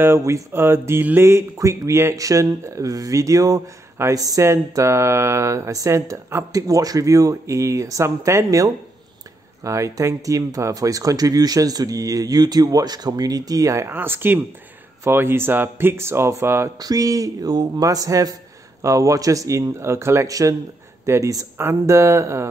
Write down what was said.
With a delayed quick reaction video, I sent Uptick Watch Review some fan mail. I thanked him for his contributions to the YouTube watch community. I asked him for his picks of three must-have watches in a collection that is under